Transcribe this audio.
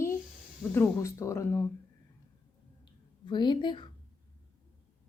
І в другу сторону. Видих.